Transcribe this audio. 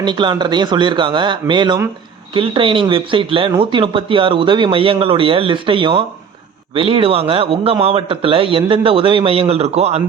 பண்ணிக்கலான்றதையும் சொல்லியிருக்காங்க. மேலும் skill training வெப்சைட்டில் 136 உதவி மையங்களுடைய லிஸ்ட்டையும் வெளியிடுவாங்க. உங்கள் மாவட்டத்தில் எந்தெந்த உதவி மையங்கள் இருக்கோ அந்த